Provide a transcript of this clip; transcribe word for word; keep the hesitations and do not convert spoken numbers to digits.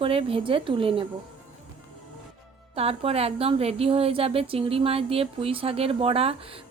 করে ভেজে তুলে নেব। তারপর একদম রেডি হয়ে যাবে চিংড়ি মাছ দিয়ে পুঁই শাকের বড়া।